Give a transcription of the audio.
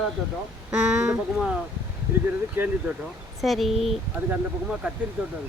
தோட்டம். இந்த பக்கமாக இருக்கிறது கேந்தி தோட்டம். சரி. அதுக்கு அந்த பக்கமாக கத்திரி தோட்டம்.